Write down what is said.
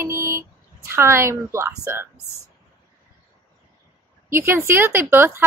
Thyme blossoms. You can see that they both have